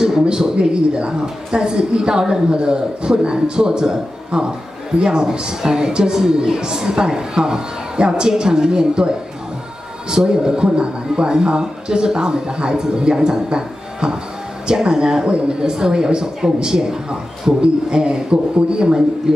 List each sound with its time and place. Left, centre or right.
0.6 s speech: right